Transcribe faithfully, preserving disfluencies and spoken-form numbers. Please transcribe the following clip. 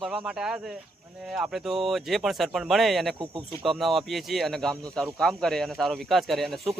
ભરવા માટે આવ્યા છે અને આપણે તો જે પણ સરપંચ બને એને ખૂબ ખૂબ શુભકામનાઓ આપીએ છીએ અને ગામનું સારું કામ કરે અને સારો વિકાસ કરે અને સુખ.